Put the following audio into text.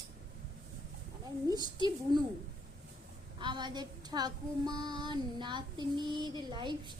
আমার মিষ্টি বুনু, আমাদের ঠাকুমা নাতনির লাইফ।